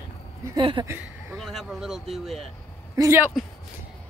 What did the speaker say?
We're gonna have our little duet. Yep.